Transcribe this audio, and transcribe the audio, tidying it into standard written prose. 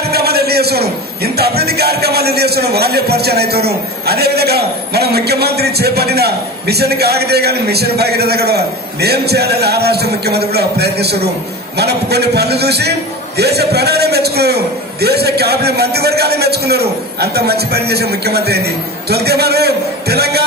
కార్యక్రమాలు ఎన్ని చేస్తున్నారు, ఇంత అభివృద్ధి కార్యక్రమాలు ఎన్ని చేస్తున్నారు, వాళ్ళే పరిచయం అవుతారు. అదేవిధంగా మన ముఖ్యమంత్రి చేపట్టిన మిషన్ కాకతీయ కానీ మిషన్ భగీరథ కూడా మేం చేయాలని ఆ రాష్ట్ర ముఖ్యమంత్రి కూడా ప్రయత్నిస్తున్నారు. మన కొన్ని పనులు చూసి దేశ ప్రధాని మెచ్చుకున్నారు, దేశ క్యాబినెట్ మంత్రివర్గాన్ని మెచ్చుకున్నారు. అంత మంచి పని చేసే ముఖ్యమంత్రి అయింది. తొలితే మనం తెలంగాణ.